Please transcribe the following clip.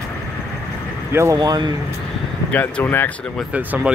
Yellow one got into an accident with it. Somebody